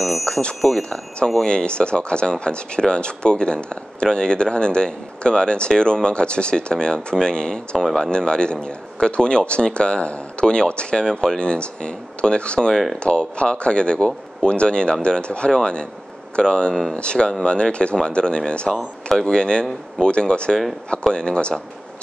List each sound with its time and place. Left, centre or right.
0.2 s speech: left
7.7 s speech: centre
8.1 s speech: left